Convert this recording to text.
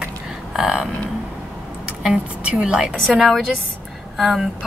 And it's too light. So now we're just